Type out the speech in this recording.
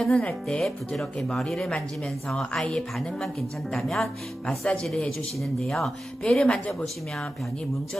편안할 때 부드럽게 머리를 만지면서 아이의 반응만 괜찮다면 마사지를 해주시는데요. 배를 만져보시면 변이 뭉쳐